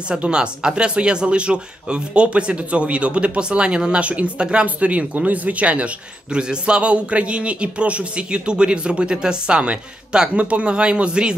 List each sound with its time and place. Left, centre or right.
0.1 s a man's voice: centre